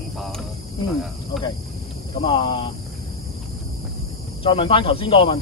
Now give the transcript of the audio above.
化啦。嗯，OK，咁啊，再問翻頭先嗰個問題。